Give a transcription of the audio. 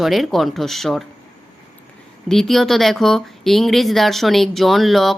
কণ্ঠস্বর। দ্বিতীয়ত দেখো, ইংরেজ দার্শনিক জন লক।